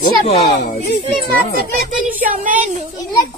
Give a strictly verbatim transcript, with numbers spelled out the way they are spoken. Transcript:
הופה, איזה קפיצה. בטן שמן.